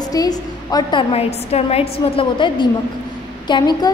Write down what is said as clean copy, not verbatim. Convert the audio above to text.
और termites, termites मतलब होता है दीमक। केमिकल।